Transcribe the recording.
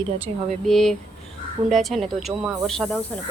દીધા છે. હવે બે કુંડા છે ને, તો વરસાદ આવશે ને.